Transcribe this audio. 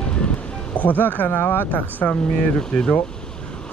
小魚はたくさん見えるけど。